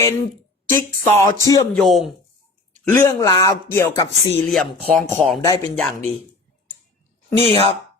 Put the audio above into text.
เป็นจิ๊กซอว์เชื่อมโยง เรื่องราวเกี่ยวกับสี่เหลี่ยมคลองของได้เป็นอย่างดี นี่ครับ